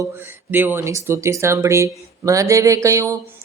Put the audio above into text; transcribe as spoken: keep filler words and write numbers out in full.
દેવોની સ્તુતિ સાંભળી મહાદેવે કહ્યું.